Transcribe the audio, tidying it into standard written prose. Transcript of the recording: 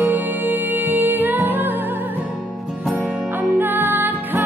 I'm not.